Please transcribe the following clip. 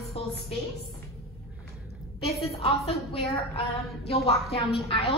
This whole space. This is also where you'll walk down the aisle.